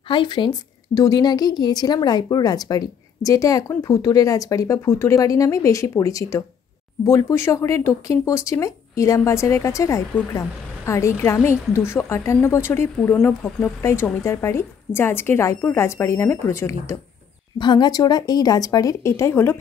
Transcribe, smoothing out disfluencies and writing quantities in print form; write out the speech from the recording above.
Hi friends, দুদিন আগেই গিয়েছিলাম রায়পুর রাজবাড়ি, যেটা এখন ভুতুড়ে রাজবাড়ি বা ভুতুড়ে বাড়ি নামে বেশি পরিচিত। বোলপুর শহরের দক্ষিণ পশ্চিমে ইলামবাজারের কাছে রায়পুর গ্রাম। আর এই গ্রামেই 258 বছরের পুরনো ভগ্নপ্রায় জমিদার বাড়ি, যা আজকে রায়পুর রাজবাড়ি নামে প্রচলিত। ভাঙাচোরা এই রাজবাড়ির এটাই হলো।